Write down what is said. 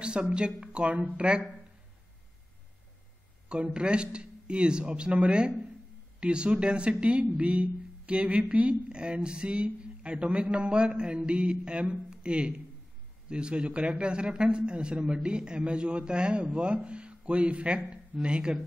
Subject contrast is option number A tissue density, B KVP and C atomic number and D MA। तो इसका जो correct answer है friends, answer number D MA जो होता है वह कोई इफेक्ट नहीं करता।